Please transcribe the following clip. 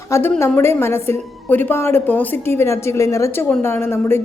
അതും നമ്മുടെ മനസ്സിൽ ഒരുപാട് പോസിറ്റീവ് എനർജികളെ നിറച്ചുകൊണ്ടാണ് നമ്മുടെ.